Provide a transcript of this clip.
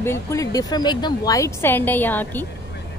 बिल्कुल ही डिफरेंट, एकदम white sand है यहाँ की।